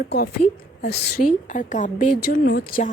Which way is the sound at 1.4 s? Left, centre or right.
Left.